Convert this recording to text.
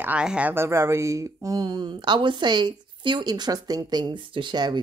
I have a very, I would say, few interesting things to share with